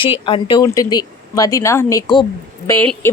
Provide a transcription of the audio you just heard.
అంటూ ఉంటుంది, వదిన నీకు బెయిల్.